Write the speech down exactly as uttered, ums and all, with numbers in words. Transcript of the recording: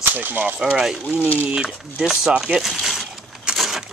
Let's take them off. Alright, we need this socket.